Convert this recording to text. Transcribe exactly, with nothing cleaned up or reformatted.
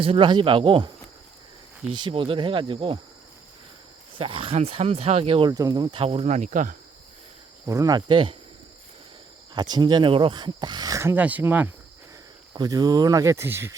술로 하지 말고 이십오 도로 해가지고 싹 한 삼, 사 개월 정도면 다 우러나니까 우러날 때 아침 저녁으로 한 딱 한 잔씩만 꾸준하게 드십시오.